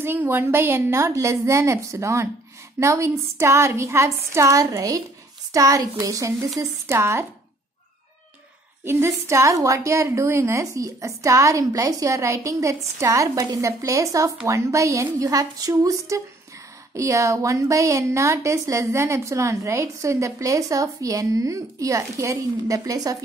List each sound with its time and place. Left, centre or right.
0.0 s a woman's voice: right
8.8 s a woman's voice: right